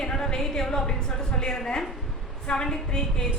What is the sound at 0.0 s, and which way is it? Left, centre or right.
A woman's voice, centre.